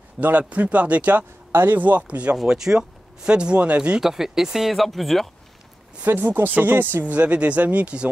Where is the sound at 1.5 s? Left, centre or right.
Right.